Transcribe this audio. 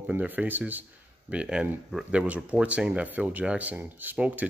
In their faces. And there was reports saying that Phil Jackson spoke to